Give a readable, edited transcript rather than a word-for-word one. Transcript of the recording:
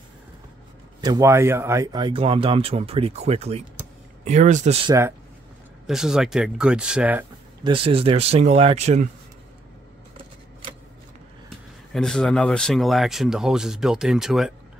And why I glommed onto them pretty quickly. Here is the set. This is like their good set. This is their single action. And this is another single action. The hose is built into it.